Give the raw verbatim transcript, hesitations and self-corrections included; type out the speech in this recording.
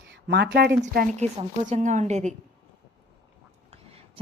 మాట్లాడించటానికి సంకోచంగా ఉండేది.